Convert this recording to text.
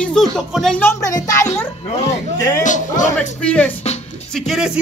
Insulto con el nombre de Tyler. No, ¿qué? No me expires. Si quieres.